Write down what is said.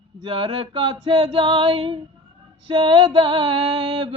যার কাছে যাই সে দেয়।